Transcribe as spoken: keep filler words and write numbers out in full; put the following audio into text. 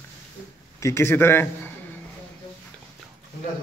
कि किसी तरह।